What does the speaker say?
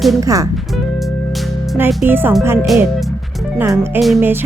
ขึ้นค่ะ ในปี 2001 หนังแอนิเม